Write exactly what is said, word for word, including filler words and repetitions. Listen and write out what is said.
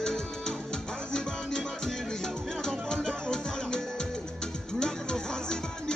Azibandi material. Mina konkonda tosala. Lulako tosala. Azibandi.